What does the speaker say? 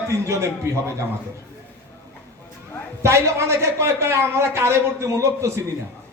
তিনজন এমপি হবে জামাতের। তাইলে অনেকে কয় কয় আমরা কারে ভোট দিব, লোক তো চিনি না।